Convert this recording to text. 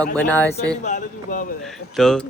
બનાવે છે. તો.